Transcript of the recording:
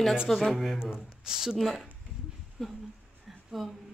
Babam. Şuna.